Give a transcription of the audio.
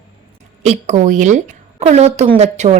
இக்கோயில் குலோத்துங்க.